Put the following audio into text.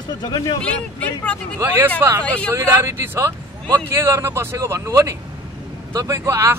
र यसमा हाम्रो सोलिडारिटी छ। म के गर्न बसेको भन्नुभयो नि, तपाईँको आँखा।